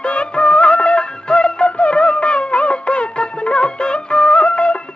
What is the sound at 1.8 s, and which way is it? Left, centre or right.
Music of bollywood, left.